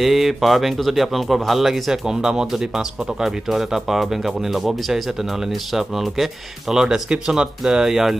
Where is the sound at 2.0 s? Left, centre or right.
Centre.